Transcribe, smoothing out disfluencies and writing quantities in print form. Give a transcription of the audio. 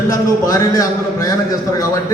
పిల్లలు, భార్యలే అందులో ప్రయాణం చేస్తారు కాబట్టి.